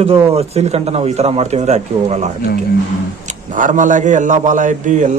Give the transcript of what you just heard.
ಇದು ಸೀಲ್ ಕಂಟ ನಾವು ಈ ತರ ಮಾಡ್ತೀವಿ ಅಂದ್ರೆ ಅಕ್ಕಿ ಹೋಗಲ್ಲ. ಅದಕ್ಕೆ ನಾರ್ಮಲ್ ಆಗಿ ಎಲ್ಲಾ ಬಾಲ ಇದ್ದು.